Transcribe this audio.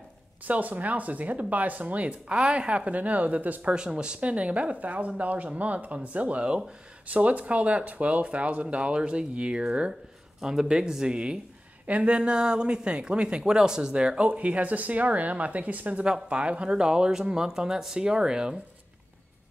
Sell some houses. He had to buy some leads. I happen to know that this person was spending about $1,000 a month on Zillow. So let's call that $12,000 a year on the big Z. And then let me think, what else is there? Oh, he has a CRM. I think he spends about $500 a month on that CRM.